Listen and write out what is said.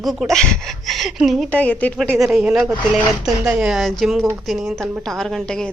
ಕೂಡ ನೀಟಾಗಿ ಎತ್ತಿಟ್ಬಿಟ್ಟಿದ್ದಾರೆ. ಏನೋ ಗೊತ್ತಿಲ್ಲ, ಇವತ್ತಿಂದ ಜಿಮ್ಗೆ ಹೋಗ್ತೀನಿ ಅಂತ ಅಂದ್ಬಿಟ್ಟು 6 ಗಂಟೆಗೆ.